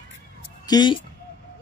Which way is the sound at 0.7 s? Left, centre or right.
Centre.